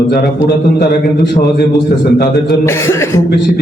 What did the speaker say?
যারা পুরাতন তারা কিন্তু সহজে বুঝতেছেন, তাদের জন্য খুব বেশি।